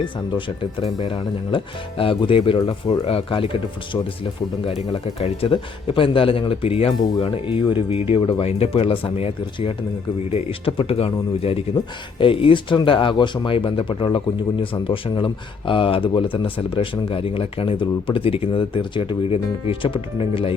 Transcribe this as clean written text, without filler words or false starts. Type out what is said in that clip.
സന്തോഷമായിട്ട് ഇത്രയും പേരാണ് ഞങ്ങൾ ഗുദൈബിലുള്ള കാലിക്കറ്റ് ഫുഡ് സ്റ്റോറീസിലെ ഫുഡും കാര്യങ്ങളൊക്കെ കഴിച്ചത്. ഇപ്പോൾ എന്തായാലും ഞങ്ങൾ പിരിയാൻ പോവുകയാണ്. ഈ ഒരു വീഡിയോ ഇവിടെ വൈൻഡപ്പ് ഉള്ള സമയം. തീർച്ചയായിട്ടും നിങ്ങൾക്ക് വീഡിയോ ഇഷ്ടപ്പെട്ട് കാണുമെന്ന് വിചാരിക്കുന്നു. ഈസ്റ്ററിന്റെ ആഘോഷവുമായി ബന്ധപ്പെട്ടുള്ള കുഞ്ഞു കുഞ്ഞു സന്തോഷങ്ങളും അതുപോലെ തന്നെ സെലിബ്രേഷനും കാര്യങ്ങളൊക്കെയാണ് ഇതിൽ ഉൾപ്പെടുത്തിയിരിക്കുന്നത്. തീർച്ചയായിട്ടും വീഡിയോ നിങ്ങൾക്ക് ഇഷ്ടപ്പെട്ടിട്ടുണ്ടെങ്കിൽ ലൈക്ക്